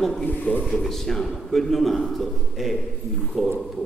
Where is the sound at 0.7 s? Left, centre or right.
Centre.